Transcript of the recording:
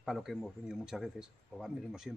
Para lo que hemos venido muchas veces, o venimos siempre.